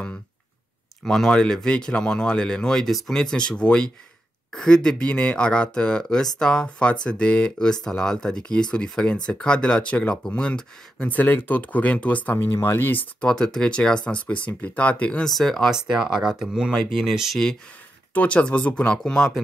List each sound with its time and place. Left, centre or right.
1.0 s speech: centre
12.4 s speech: left
13.3 s speech: centre
18.1 s speech: centre